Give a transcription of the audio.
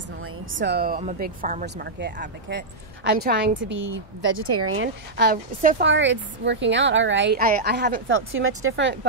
So I'm a big farmer's market advocate. I'm trying to be vegetarian. So far it's working out all right. I haven't felt too much different.